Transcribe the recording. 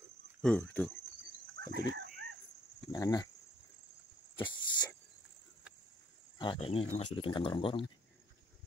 Tuh. Cantik pemandangannya. Jos. Ah, kayaknya memang harus dibikinkan gorong-gorong.